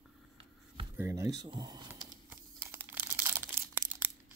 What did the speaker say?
Very nice.